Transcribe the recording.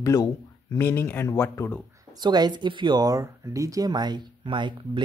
Blue meaning and what to do. So guys, if your DJI mic.